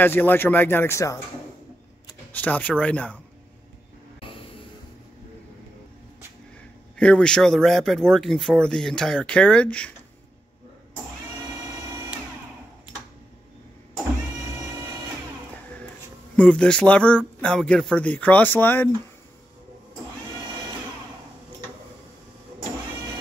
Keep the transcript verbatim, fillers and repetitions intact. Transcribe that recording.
Has the electromagnetic stop. Stops it right now. Here we show the Rapid working for the entire carriage. Move this lever, now we get it for the cross slide.